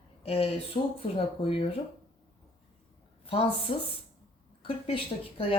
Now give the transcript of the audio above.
Soğuk fırına koyuyorum. Fansız 45 dakika.